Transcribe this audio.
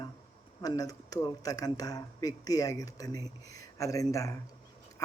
ತೋರ್ತಕ್ಕಂತಹ ವ್ಯಕ್ತಿಯಾಗಿರ್ತಾನೆ. ಅದರಿಂದ.